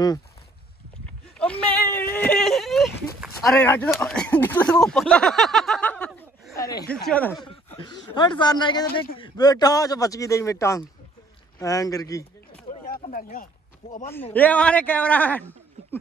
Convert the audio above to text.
अम्मे। अरे यार अरे हट सामने के तो देख बेटा, जो बच गई देख मेरी टांग एंकर की। ये हमारे कैमरामैन।